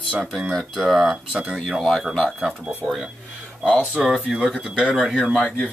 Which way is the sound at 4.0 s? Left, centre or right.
Centre.